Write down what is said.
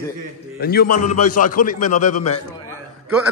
And you're one of the most iconic men I've ever met. Right, yeah.